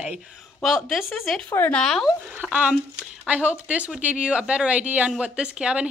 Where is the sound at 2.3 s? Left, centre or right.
Right.